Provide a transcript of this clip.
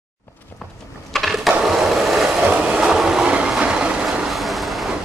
(no speech)